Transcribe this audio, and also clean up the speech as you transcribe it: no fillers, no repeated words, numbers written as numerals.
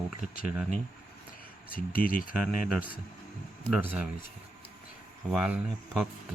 Outlet છેડાની સીધી રેખાને દર્શાવે છે. વાલ્વને ફક્ત.